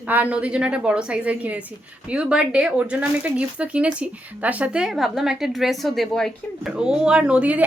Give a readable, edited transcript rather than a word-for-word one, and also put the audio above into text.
আর নদীর জন্য একটা বড় সাইজের কিনেছি। পিউর বার্থডে, ওর জন্য আমি একটা গিফট তো কিনেছি, তার সাথে ভাবলাম একটা ড্রেসও দেবো আর কি। ও আর নদী যদি